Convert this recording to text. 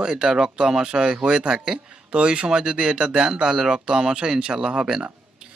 এটা রক্ত আমাশয় হয়ে থাকে, তো ওই সময় যদি এটা দেন তাহলে রক্ত আমাশয় ইনশাল্লাহ হবে না।